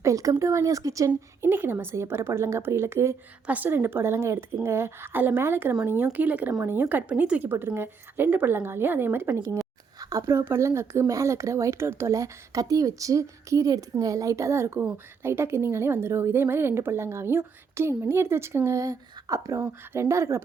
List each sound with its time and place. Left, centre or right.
0.0 s a woman's voice: right
1.4 s speech: right
3.4 s speech: right
7.5 s speech: right
10.0 s speech: right
19.5 s speech: right